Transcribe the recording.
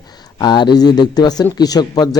আর এই যে দেখতে পাচ্ছেন কৃষক পর্যায়ে।